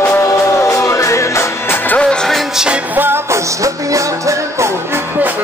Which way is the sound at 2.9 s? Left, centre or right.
Right.